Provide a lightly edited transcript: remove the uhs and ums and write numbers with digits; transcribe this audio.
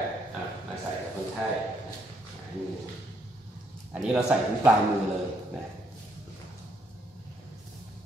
มาใส่กับคนไข้ อันนี้เราใส่ถึงปลายมือเลยนะ